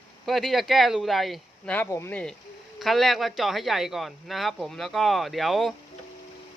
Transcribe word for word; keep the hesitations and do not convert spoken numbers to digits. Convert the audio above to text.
เพื่อที่จะแก้รูไดนะครับผมนี่ขั้นแรกเราเจาะให้ใหญ่ก่อนนะครับผมแล้วก็เดี๋ยว